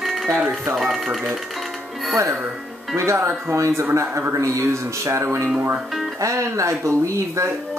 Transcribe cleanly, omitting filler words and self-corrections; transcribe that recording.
Battery fell out for a bit. Whatever. We got our coins that we're not ever going to use in Shadow anymore. And I believe that